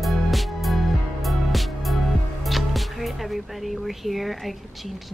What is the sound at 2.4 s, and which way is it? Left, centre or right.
Speech, centre.